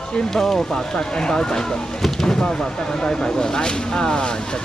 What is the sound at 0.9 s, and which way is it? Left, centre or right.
Speech, left.